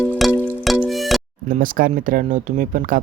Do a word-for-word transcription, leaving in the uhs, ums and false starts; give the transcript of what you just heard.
नमस्कार मित्रांनो, तुम्ही पण कापूस.